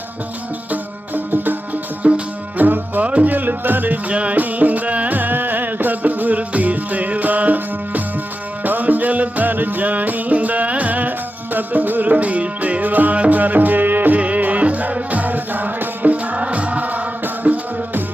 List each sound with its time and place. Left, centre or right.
0.7 s music: right
2.0 s music: right
2.6 s music: right
4.1 s music: right